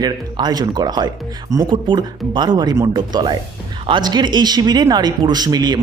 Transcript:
আয়োজন করা হয় মুকুটপুর বারোয়ারি মণ্ডপতলায়। আজকের এই শিবিরে নারী পুরুষ মিলিয়ে।